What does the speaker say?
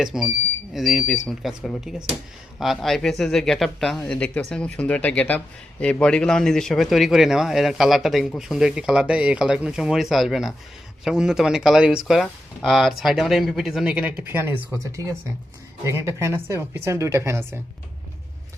Mode, এই যে UPS mode কাজ করবে, ঠিক আছে। আর আইপিএস এর যে গেট আপটা দেখতে পাচ্ছেন, খুব সুন্দর একটা গেট আপ। এই বডিগুলো আমার নিজস্বভাবে তৈরি করে নেওয়া। এর কালারটা দেখুন, খুব সুন্দর একটি কালার দেয়। এই কালার কোনো সময় মরিচা আসবে না, সব উন্নত মানের কালার ইউজ করা। আর সাইডে আমরা এমপিপিটির জন্য এখানে একটা ফ্যান ইউজ করছে, ঠিক আছে। এখানে একটা ফ্যান আছে এবং পিছনে দুইটা ফ্যান আছে।